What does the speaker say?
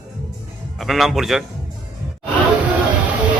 আপনার নাম, পরিচয়?